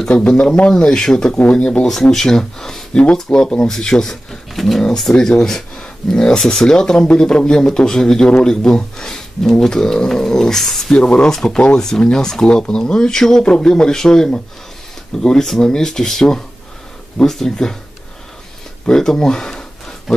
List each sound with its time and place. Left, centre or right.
0.1 s speech: left; by 10.9 s centre
10.9 s speech: centre
18.9 s speech: centre